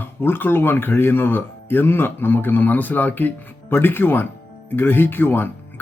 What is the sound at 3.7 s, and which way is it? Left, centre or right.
A man's voice, left.